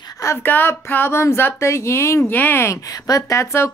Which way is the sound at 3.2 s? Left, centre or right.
Left.